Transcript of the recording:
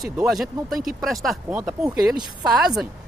A gente não tem que prestar conta, porque eles fazem.